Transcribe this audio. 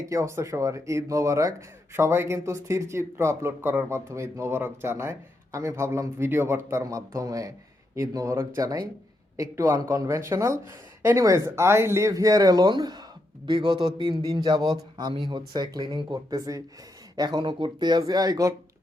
কি অবস্থা সবার? ঈদ মোবারক। সবাই কিন্তু স্থির চিত্র আপলোড করার মাধ্যমে ঈদ মোবারক জানায়। আমি ভাবলাম ভিডিও বার্তার মাধ্যমে ঈদ মোবারক জানাই, একটু unconventional. Anyways, I live here alone. বিগত 3 দিন যাবৎ আমি হচ্ছে ক্লিনিং করতেছি, এখনো করতে আছি। I got